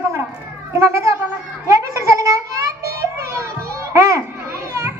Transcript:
போங்கடா. இம்மா மெதுவா போங்க. ஏபிசி சொல்லுங்க. ஆ.